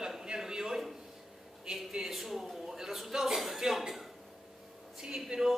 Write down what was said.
La comunidad lo vi hoy, el resultado de su gestión. Sí, pero